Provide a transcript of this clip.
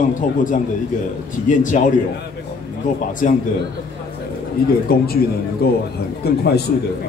望透过这样的一个体验交流，能够把这样的一个工具呢，能够更快速的。